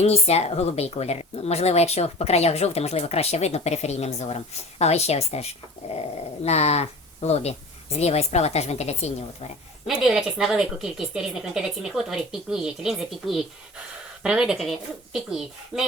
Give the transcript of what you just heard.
Нісся голубий колір. Ну, можливо, якщо по краях жовтий, можливо, краще видно периферійним зором. А ще ось теж на лобі. Зліва і справа теж вентиляційні отвори. Не дивлячись на велику кількість різних вентиляційних отворів, пітніють, лінзи пітніють. При видихові, ну, пітніють. Не